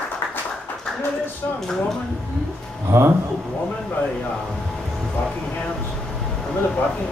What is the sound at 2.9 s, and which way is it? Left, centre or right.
Speech, right.